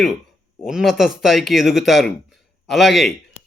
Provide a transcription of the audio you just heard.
ఉన్నత స్థాయికి ఎదుగుతారు. అలాగే.